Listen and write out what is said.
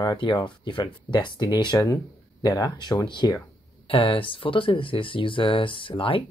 Variety of different destinations that are shown here. As photosynthesis uses light,